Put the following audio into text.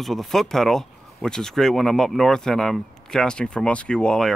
With a foot pedal, which is great when I'm up north and I'm casting for muskie, walleye,